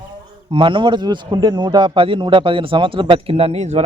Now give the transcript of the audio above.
మనవడు చూసుకుంటే 110 115 సంవత్సరాలు బతికిందని జ్వరం.